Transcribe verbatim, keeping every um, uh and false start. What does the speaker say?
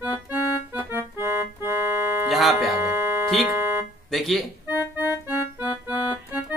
यहाँ पे आ गए, ठीक। देखिए।